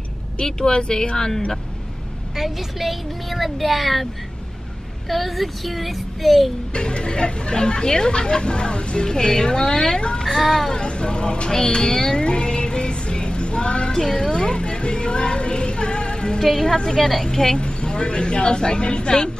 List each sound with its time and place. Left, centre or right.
0.4 s speech: centre
2.3 s speech: centre
6.7 s speech: left
10.2 s speech: centre
10.7 s music: left
16.3 s a woman's voice: centre
17.6 s speech: left